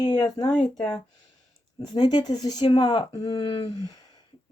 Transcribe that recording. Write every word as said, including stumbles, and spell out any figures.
Знаєте, знайдете з усіма.